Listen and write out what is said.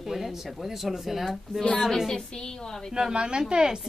¿Se puede solucionar? Sí, a veces sí o a veces Normalmente.